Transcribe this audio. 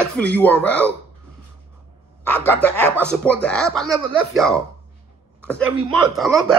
Ask for the URL. I got the app. I support the app. I never left y'all. That's every month. I love that.